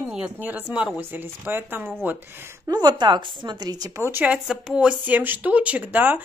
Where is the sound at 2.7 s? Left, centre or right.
Right.